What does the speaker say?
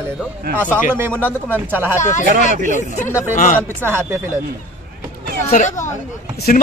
లేదు. ఆ సాంగ్ లో మేము ఉన్నందుకు మేము చాలా హ్యాపీ ఫీల్ అవుతున్నాం. చిన్న ప్రేమ కనిపించిన హ్యాపీ ఫీల్ అవుతుంది. సరే, సినిమా.